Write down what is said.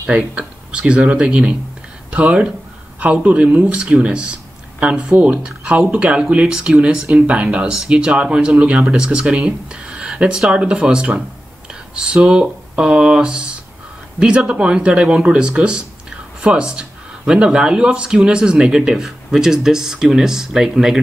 Like उसकी ज़रूरत है कि नहीं। Third, how to remove skewness, and fourth, how to calculate skewness in pandas. ये चार points हम लोग यहाँ पे discuss करेंगे। Let's start with the first one. So these are the points that I want to discuss. First, when the value of skewness is negative, which is this skewness, like